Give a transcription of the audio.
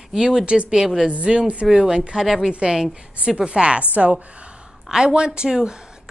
You would just be able to zoom through and cut everything super fast. So I want to